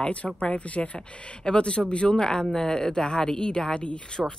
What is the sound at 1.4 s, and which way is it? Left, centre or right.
Speech, left.